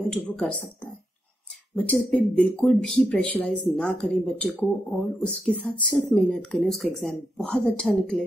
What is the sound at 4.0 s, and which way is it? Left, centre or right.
A woman's voice, left.